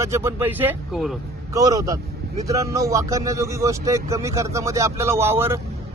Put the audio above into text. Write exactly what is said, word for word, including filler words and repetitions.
पण पैसे कवर होतो. कव्हर होतात. मित्रांनो, वाखाणण्याजोगी गोष्ट आहे. कमी खर्चामध्ये आपल्याला वावर.